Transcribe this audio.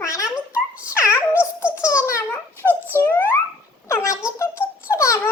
আমি তো সব মিষ্টি খেয়ে নেবো। ফুচু, তোমাকে তো কিচ্ছু দেবো।